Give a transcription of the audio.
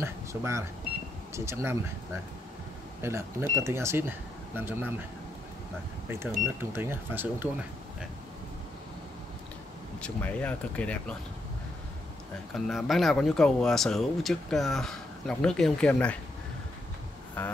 Này, số 3 này, 9.5 này. Đấy. Đây là nước có tính axit này, 5.5 này. Đấy, bình thường nước trung tính này, pha sữa uống thuốc này. Đấy. Chiếc máy cực kỳ đẹp luôn. Đấy, còn bác nào có nhu cầu sở hữu chiếc lọc nước ion kiềm này.